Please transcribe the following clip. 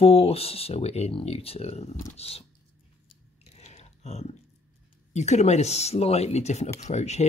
Force, so we're in newtons. You could have made a slightly different approach here.